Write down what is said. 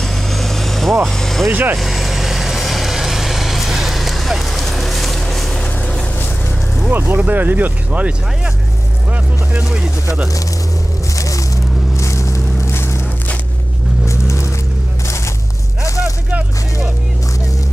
Во, выезжай. Вот, благодаря лебедке, смотрите. Поехали. Вы отсюда хрен выйдете когда. Назад и газу вперед.